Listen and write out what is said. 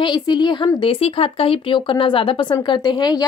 इसीलिए हम देसी खाद का ही प्रयोग करना ज़्यादा पसंद करते हैं। या